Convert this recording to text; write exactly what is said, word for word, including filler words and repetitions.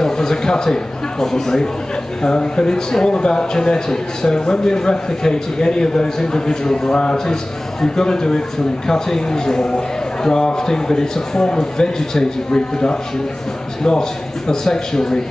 As a cutting, probably, um, but it's all about genetics. So when we're replicating any of those individual varieties, we've got to do it from cuttings or grafting, but it's a form of vegetative reproduction. It's not a sexual reproduction.